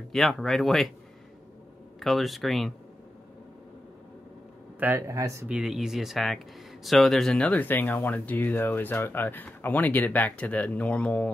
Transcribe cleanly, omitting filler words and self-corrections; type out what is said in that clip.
Yeah, right away. Color screen. That has to be the easiest hack. So there's another thing I want to do though, is I want to get it back to the normal.